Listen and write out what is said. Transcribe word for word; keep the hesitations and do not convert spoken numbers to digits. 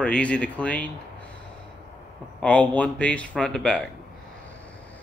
Easy to clean. All one piece front to back.